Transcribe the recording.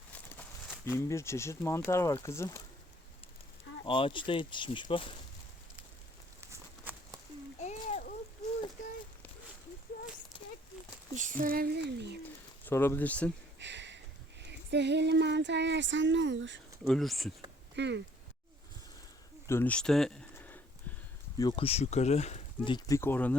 Bin bir çeşit mantar var kızım. Ağaçta yetişmiş bak. O burada Bir şey sorabilir miyim? Sorabilirsin. Zehirli mantar yersen ne olur? Ölürsün. Hı. Dönüşte yokuş yukarı diklik oranı.